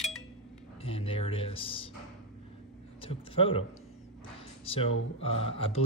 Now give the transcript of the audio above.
And there it is. Took the photo. So I believe.